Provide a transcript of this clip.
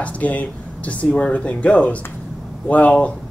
Game to see where everything goes. Well,